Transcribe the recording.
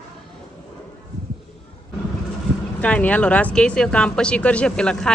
કાંઈ નહીં, હાલો રાસ કહે છે કામ પછી કરજે, પેલા.